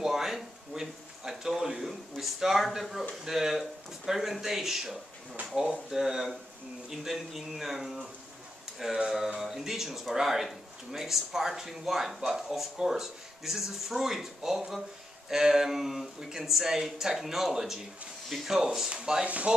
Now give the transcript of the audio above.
Wine, I told you, we start the experimentation of the indigenous variety to make sparkling wine, but of course this is a fruit of we can say technology, because by